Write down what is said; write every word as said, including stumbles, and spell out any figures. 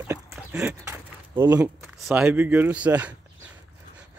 Oğlum sahibi görürse.